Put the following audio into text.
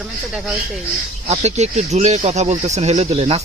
গার্মেন্টসে দেখা হয়েছে। আপনি কি একটু ঢুলে কথা বলতেছেন, হেলে দুলে না?